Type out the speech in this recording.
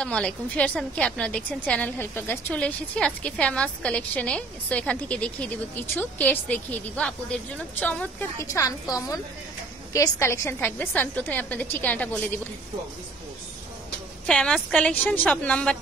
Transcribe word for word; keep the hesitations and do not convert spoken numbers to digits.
আসসালামু আলাইকুম ভিউয়ার্স, আমি কি আপনারা দেখছেন channel help guys. চলে এসেছি আজকে ফেমাস কালেকশনে। সো এখান থেকে দেখিয়ে দিব কিছু কেস, দেখিয়ে দিব আপুদের জন্য চমৎকার কিছু uncommon case collection থাকবে। সো আমি প্রথমে আপনাদের ঠিকানাটা বলে দিব। Famous collection, shop number.